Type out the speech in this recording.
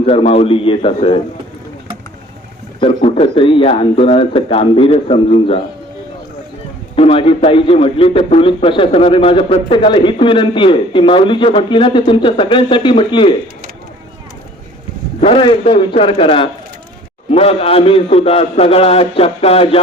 जर माऊली येत असेल तर कुठंतरी या आंदोलनाचं गांभीर्य समजून जा. ती माझी ताई जे म्हटली, ते पोलीस प्रशासनाने माझ्या प्रत्येकाला हीच विनंती आहे. ती माऊली जे म्हटली ना, ते तुमच्या सगळ्यांसाठी म्हटली आहे. जरा एकदा विचार करा, मग आम्ही सुद्धा सगळा चक्का.